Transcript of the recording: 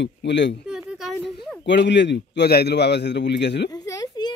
ବୁଲିବାକୁ? କୁଆଡ଼େ ବୁଲିବାକୁ ଯିବୁ? ତୁ ଯାଇଥିଲୁ ବାବା ସେଥିରେ ବୁଲିକି ଆସିଲୁ।